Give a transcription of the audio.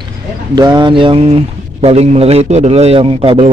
Dan yang paling meleleh itu adalah yang kabel.